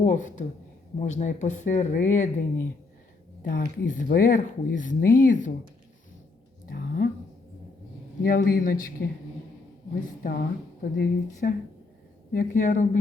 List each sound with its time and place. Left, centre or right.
0.0 s speech: left
3.4 s speech: left
6.7 s a sound: left
8.2 s speech: left
9.9 s speech: left